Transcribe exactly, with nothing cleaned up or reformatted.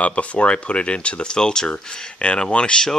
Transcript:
uh, before I put it into the filter. And I want to show